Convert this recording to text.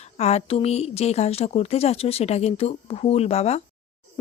আর তুমি যে কাজটা করতে যাচ্ছ সেটা কিন্তু ভুল বাবা।